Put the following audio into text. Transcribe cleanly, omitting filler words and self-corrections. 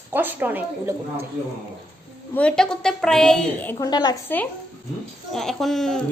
কষ্ট অনেক ওগুলো করতে। ময়ূরটা করতে প্রায় 1 ঘন্টা লাগছে। এখন।